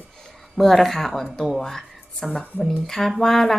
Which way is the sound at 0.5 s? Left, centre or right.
Centre.